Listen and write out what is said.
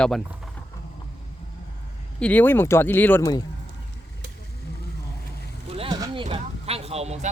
วบัน อีหลีอุ้ยหมองจอดอีหลีรถมื้อนี้ กูแล้วมันมีกันข้างเขามอง